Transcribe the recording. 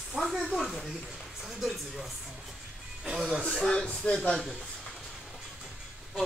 3点倒立はできるよ。 3点倒立できます。じゃあ姿勢対決。